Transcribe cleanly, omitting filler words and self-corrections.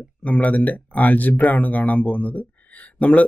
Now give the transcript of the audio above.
നമ്മളതിന്റെ algebra ആണ് കാണാൻ പോകുന്നത്. നമ്മൾ